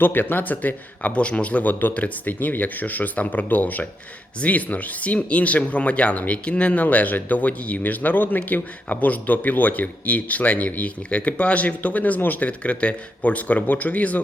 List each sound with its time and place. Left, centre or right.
0.0 s speech: left